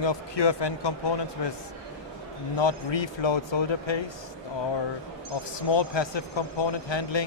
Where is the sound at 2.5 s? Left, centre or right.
Left.